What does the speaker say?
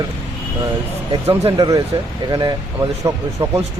Exam centre রয়েছে। এখানে আমাদের সকল।